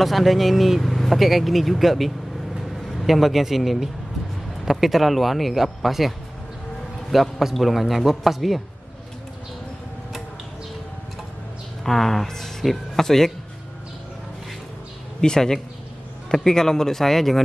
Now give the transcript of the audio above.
Kalau seandainya ini pakai kayak gini juga, Bi, yang bagian sini, Bi. Tapi terlalu anu ya, nggak pas ya. Nggak pas bolongannya. Gua pas, Bi ya. Ah, sip. Masuk, Jack. Bisa, Jack. Tapi kalau menurut saya jangan.